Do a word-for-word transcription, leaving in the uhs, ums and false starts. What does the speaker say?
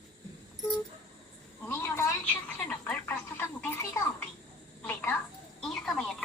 మీరు డయల్ చేసిన నంబర్ ప్రస్తుతం బిజీగా ఉంది లేదా ఈ సమయంలో.